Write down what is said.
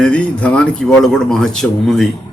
అనేది ధనానికి ఇవాళ కూడా మహత్యం ఉన్నది.